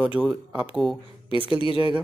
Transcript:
जो आपको पे स्केल दिया जाएगा।